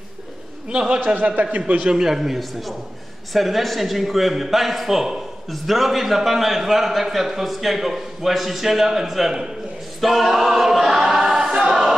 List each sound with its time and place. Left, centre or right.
0.8 s a man's voice: right
1.8 s a man's voice: right
2.0 s a man's voice: centre
9.9 s choir: centre